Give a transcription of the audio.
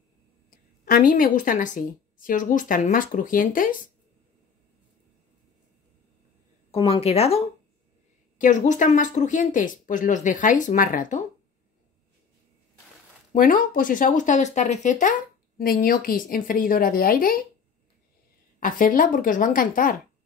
A mí me gustan así. Si os gustan más crujientes, como han quedado, ¿que os gustan más crujientes? Pues los dejáis más rato. Bueno, pues si os ha gustado esta receta de ñoquis en freidora de aire, hacerla porque os va a encantar.